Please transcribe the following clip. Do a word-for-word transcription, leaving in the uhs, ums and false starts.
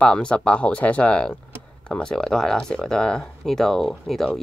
百五十八號車廂。咁啊，四圍都係啦，四圍都係啦，呢度呢度。